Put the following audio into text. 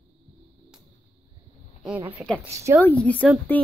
And I forgot to show you something.